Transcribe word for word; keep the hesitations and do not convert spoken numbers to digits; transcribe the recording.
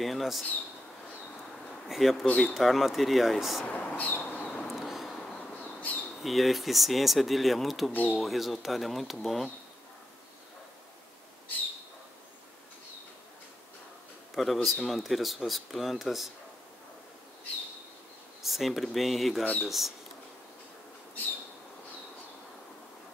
Apenas reaproveitar materiais. E a eficiência dele é muito boa, o resultado é muito bom para você manter as suas plantas sempre bem irrigadas.